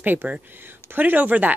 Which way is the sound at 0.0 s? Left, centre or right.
Right.